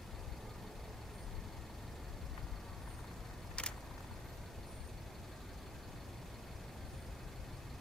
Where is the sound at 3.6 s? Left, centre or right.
Left.